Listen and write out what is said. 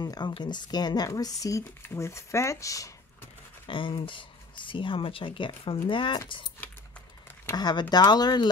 I'm going to scan that receipt with Fetch and see how much I get from that. I have $1.